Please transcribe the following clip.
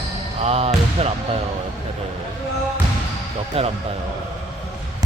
아, 옆에를 안 봐요. 옆에를 안 봐요.